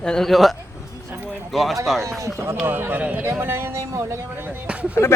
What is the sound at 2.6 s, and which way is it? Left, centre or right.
Speech, right.